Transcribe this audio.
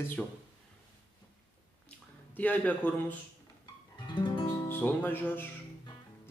Ses yok. Diğer bir akorumuz sol majör.